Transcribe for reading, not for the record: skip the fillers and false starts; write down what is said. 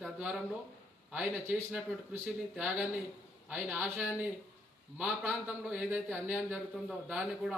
ఆధ్వర్యంలో ఆయన చేసినటువంటి కృషిని, త్యాగాన్ని, ఆయన ఆశయాన్ని, మా ప్రాంతంలో ఏదైతే అన్యాయం జరుగుతుందో దాన్ని కూడా.